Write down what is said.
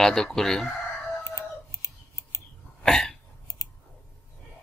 আলাদা করে।